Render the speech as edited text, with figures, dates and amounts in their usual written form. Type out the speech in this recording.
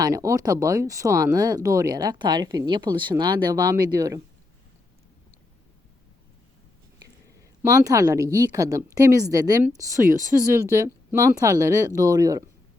Orta boy soğanı doğrayarak tarifin yapılışına devam ediyorum. Mantarları yıkadım, temizledim, suyu süzüldü. Mantarları doğruyorum.